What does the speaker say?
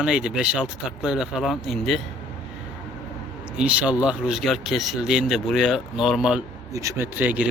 Neydi? 5-6 taklayla falan indi. İnşallah rüzgar kesildiğinde buraya normal 3 metreye girip.